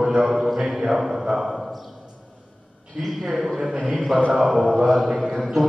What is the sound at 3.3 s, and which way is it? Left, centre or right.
A man's voice, centre.